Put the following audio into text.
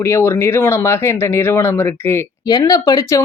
ஒரு நிறுவனமாக இந்த நிறுவனம் இருக்கு. என்ன படிச்சவங்க?